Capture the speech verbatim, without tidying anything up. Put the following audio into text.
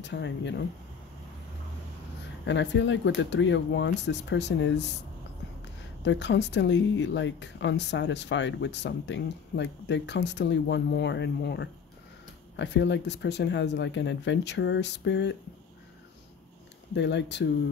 Time, you know? And I feel like with the Three of Wands, this person is, they're constantly like unsatisfied with something. Like they constantly want more and more. I feel like this person has like an adventurer spirit. They like to